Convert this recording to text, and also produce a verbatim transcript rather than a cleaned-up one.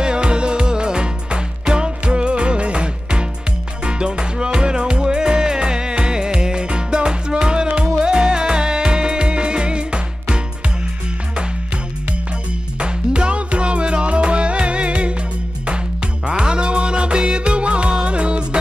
Your love. Don't throw it. Don't throw it away. Don't throw it away. Don't throw it all away. I don't wanna be the one who's